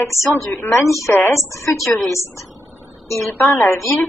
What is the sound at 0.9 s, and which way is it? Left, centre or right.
A woman's voice, left.